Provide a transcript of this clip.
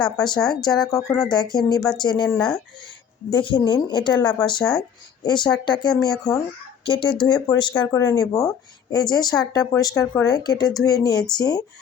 লাপা শাক যারা কখনো দেখেননি বা চেনেন না, দেখে নিন, এটা লাপা শাক। এই শাকটাকে আমি এখন কেটে ধুয়ে পরিষ্কার করে নেব। এই যে শাকটা পরিষ্কার করে কেটে ধুয়ে নিয়েছি।